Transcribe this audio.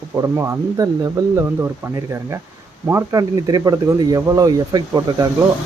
போடணுமோ அந்த லெவலில் வந்து அவர் பண்ணியிருக்காருங்க. மார்க் ஆண்டனி திரைப்படத்துக்கு வந்து எவ்வளோ எஃபெக்ட் போட்டிருக்காங்களோ.